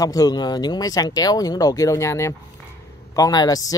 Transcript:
Thông thường những máy xăng kéo những đồ kia đâu nha anh em. Con này là.